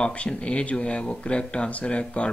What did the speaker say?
Option A जो है वो करेक्ट आंसर है।